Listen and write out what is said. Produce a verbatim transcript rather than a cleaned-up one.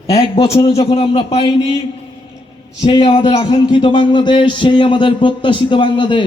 এক বছরে যখন আমরা পাইনি, সেই আমাদের আকাঙ্ক্ষিত বাংলাদেশ, সেই আমাদের প্রত্যাশিত বাংলাদেশ।